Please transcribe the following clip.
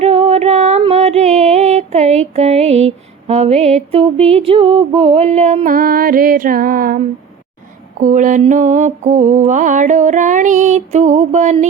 રામ રે કઈ કઈ, હવે તું બીજું બોલ મારે રામ. કુળનો કુવાડો રાણી તું બની.